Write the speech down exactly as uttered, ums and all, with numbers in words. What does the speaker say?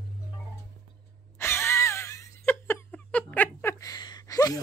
Oh.